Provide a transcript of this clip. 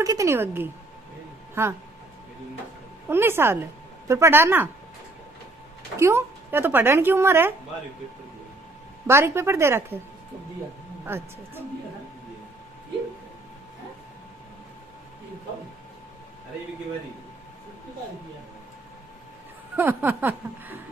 कितनी होगी? हाँ, 19 साल। फिर पढ़ाना क्यों? या तो पढ़ने की उम्र है। बारीक पेपर दे रखे। अच्छा अच्छा। अरे।